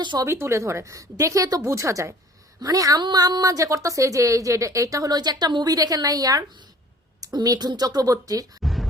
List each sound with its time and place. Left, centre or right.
0.3 s a woman's voice: right
3.0 s a woman's voice: right
8.6 s a sound: centre